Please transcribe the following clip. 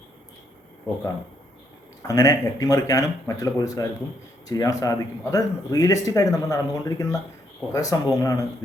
പോക്കാണ്. അങ്ങനെ അട്ടിമറിക്കാനും മറ്റുള്ള പോലീസുകാർക്കും ചെയ്യാൻ സാധിക്കും. അത് റിയലിസ്റ്റിക്കായിട്ട് നമ്മൾ നടന്നുകൊണ്ടിരിക്കുന്ന കുറേ സംഭവങ്ങളാണ്.